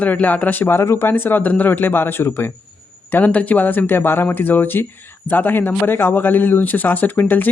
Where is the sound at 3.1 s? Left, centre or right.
Left.